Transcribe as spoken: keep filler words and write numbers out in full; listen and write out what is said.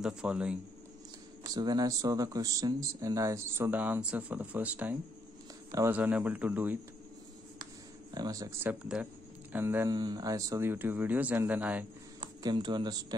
The following. So when I saw the questions and I saw the answer for the first time, I was unable to do it. I must accept that. And then I saw the YouTube videos and then I came to understand.